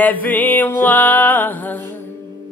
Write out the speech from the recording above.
Everyone.